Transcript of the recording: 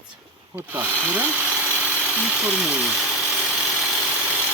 От так беремо і формуємо.